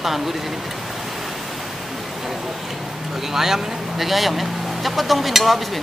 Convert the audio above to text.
Tangan gue di sini. Daging ayam ini. Daging ayam ya. Cepet dong, Pin, kalau habis, Pin.